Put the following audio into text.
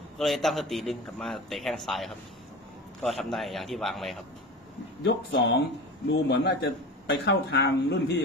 ก็เลยตั้งสติดึงกลับมาเตะแข้งซ้ายครับ ก็ทำได้อย่างที่วางไว้ครับ ยกสองดูเหมือนว่าจะไปเข้าทางรุ่นพี่